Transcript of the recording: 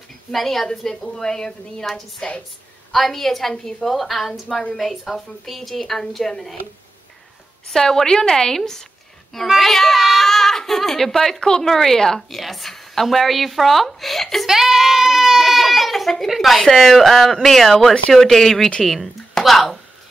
Many others live all the way over in the United States. I'm a Year 10 pupil and my roommates are from Fiji and Germany. So what are your names? Maria! You're both called Maria. Yes. And where are you from? Spain! Right. So, Mia, what's your daily routine? Well,